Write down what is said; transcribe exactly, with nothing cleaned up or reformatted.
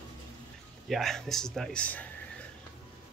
Yeah, this is nice.